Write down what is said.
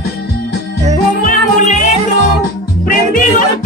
Como amuleto prendido al